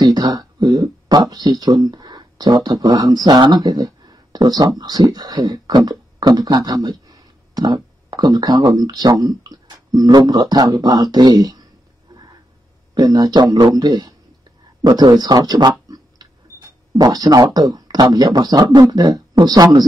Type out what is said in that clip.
ថាគឺបព្វជិជនចោទថាប្រើហិង្សាហ្នឹង គេទូរស័ព្ទស៊ីកឹមសុខាថាម៉េច ថាកឹមសុខាក៏មិនចង់លំរដ្ឋាភិបាលទេ ពេលណាចង់លំទេ បើធ្វើស្របច្បាប់បោះឆ្នោតទៅតាមរយៈបោះឆ្នោតដូចគ្នាលោកសំ។